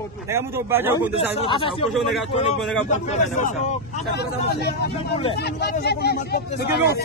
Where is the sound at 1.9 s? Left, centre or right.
Centre.